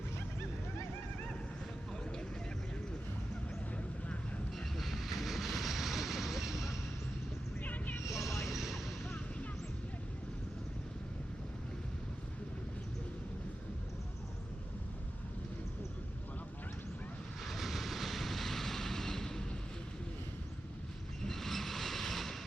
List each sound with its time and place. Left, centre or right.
4.5 s vehicle: centre
7.6 s vehicle: left
8.2 s a sound: left
8.5 s music: centre
17.4 s vehicle: centre
21.2 s vehicle: centre